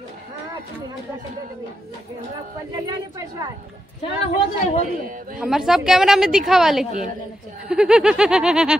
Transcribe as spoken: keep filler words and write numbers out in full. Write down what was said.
हमर सब कैमरा में दिखावा लेकिन।